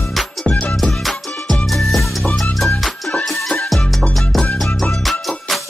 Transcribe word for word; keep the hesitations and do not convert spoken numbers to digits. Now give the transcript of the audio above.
(no speech)